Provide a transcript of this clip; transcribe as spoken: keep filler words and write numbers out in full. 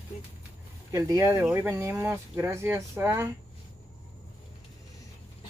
Que el día de hoy venimos gracias a...